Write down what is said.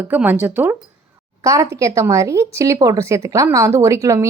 மஞ்சத்தூள், காரத்துக்கு ஏற்ற மாதிரி சில்லி பவுடர் சேர்த்துக்கலாம். நான் வந்து 1 கிலோ மீன்.